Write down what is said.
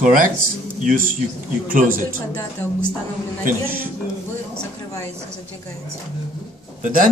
Correct, you close it. Только дата установлена Finish. Верно, вы закрываете, задвигаете. But then